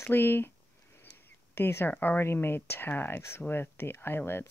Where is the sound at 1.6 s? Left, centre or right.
Left.